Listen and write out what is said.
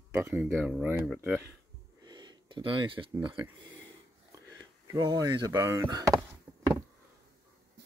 Bucketing down rain, but today is just nothing. Dry as a bone.